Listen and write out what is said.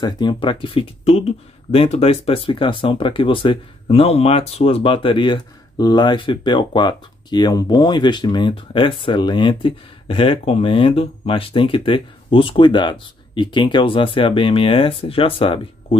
Certinho, para que fique tudo dentro da especificação, para que você não mate suas baterias LiFePO4, que é um bom investimento, excelente, recomendo, mas tem que ter os cuidados. E quem quer usar CABMS já sabe,